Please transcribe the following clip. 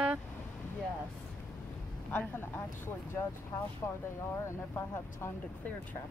Yes. I can actually judge how far they are and if I have time to clear traffic.